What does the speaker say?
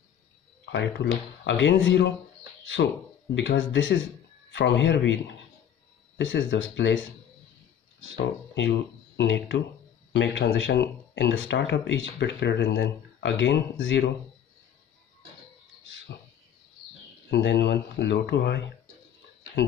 High to low, again 0. So because this is from here, this is this place, so you need to make transition in the start of each bit period, and then again 0, so and then 1, low to high, and